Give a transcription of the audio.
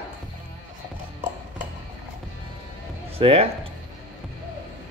Certo?